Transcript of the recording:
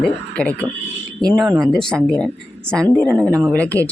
கிடைக்கும். இன்னொன்று வந்து சந்திரன். சந்திரனுக்கு நம்ம விளக்கேற்றும்.